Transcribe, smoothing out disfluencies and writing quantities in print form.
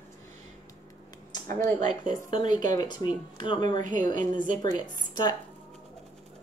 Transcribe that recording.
I really like this. Somebody gave it to me. I don't remember who, and the zipper gets stuck.